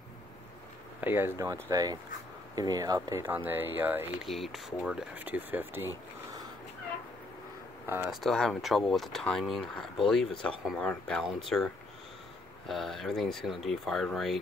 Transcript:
How you guys doing today? Giving you an update on the 88 Ford F-250. Still having trouble with the timing. I believe it's a harmonic balancer. Everything's going to be fired right.